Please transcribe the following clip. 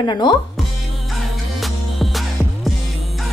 பண்ணணும்.